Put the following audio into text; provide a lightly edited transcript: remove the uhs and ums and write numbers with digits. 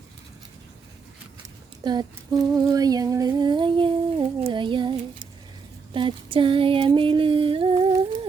ตัดบัวยังเหลือเยื่อใย ตัดใจไม่เหลือ